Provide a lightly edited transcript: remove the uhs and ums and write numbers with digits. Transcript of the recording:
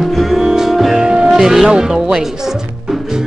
Below the waist.